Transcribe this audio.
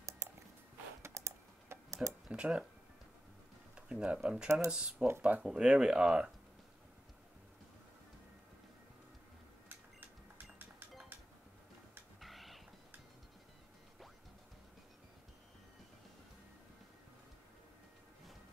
I'm trying to swap back over. There we are.